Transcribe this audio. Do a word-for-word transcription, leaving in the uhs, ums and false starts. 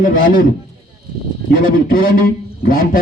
రాలేదు. ఇలా మీరు చూడండి, గ్రామ.